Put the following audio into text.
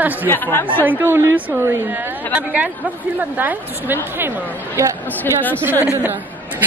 Så en god lyshåret en. Jeg vil gerne. Hvorfor filmer den dig? Du skal vende kameraet. Ja, og så skal ja, så kan du vende den der.